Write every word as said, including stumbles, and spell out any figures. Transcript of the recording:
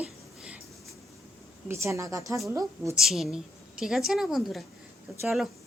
বিছানা কাঁথাগুলো গুছিয়ে নিই, ঠিক আছে না বন্ধুরা? তো চলো।